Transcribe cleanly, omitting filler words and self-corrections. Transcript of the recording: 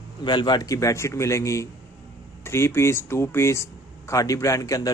Velvet की bedsheet मिलेंगी, 3 piece 2 piece khadi brand के अंदर।